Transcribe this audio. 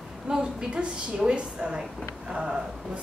No, because she always like was.